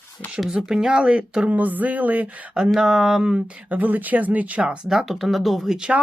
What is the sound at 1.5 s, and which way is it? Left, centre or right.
Speech, right.